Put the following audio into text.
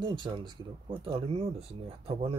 電池なんですけど、こうやってアルミをですね、束ね